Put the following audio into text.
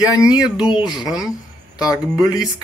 Я не должен так близко.